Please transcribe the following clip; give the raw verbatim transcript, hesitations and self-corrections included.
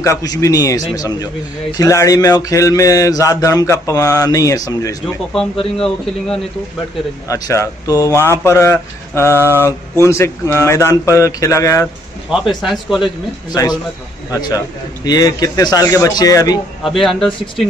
का कुछ भी नहीं है इसमें समझो। नहीं, कुछ भी नहीं है। खिलाड़ी में और खेल में जात धर्म का प- नहीं है समझो इसमें। जो परफॉर्म करेंगे वो खेलेंगे, नहीं तो बैठ के रहेंगे। अच्छा, तो वहाँ पर आ, कौन से मैदान पर खेला गया? वहाँ पे साइंस कॉलेज में इंडोर हॉल में था। अच्छा, ये कितने साल के बच्चे हैं अभी? अभी अंडर सिक्सटीन।